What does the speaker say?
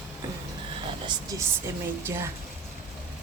Alas 10:30.